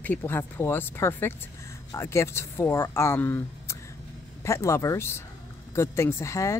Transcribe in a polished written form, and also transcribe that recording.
People have paws. Perfect. A gift for pet lovers. Good things ahead.